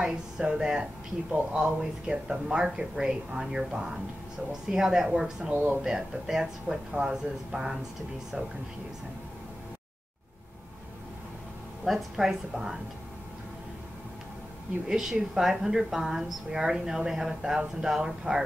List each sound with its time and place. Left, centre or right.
0.0 s a woman's voice: centre
5.5 s speech: right
5.9 s a woman's voice: centre
11.8 s a woman's voice: centre
14.9 s a woman's voice: centre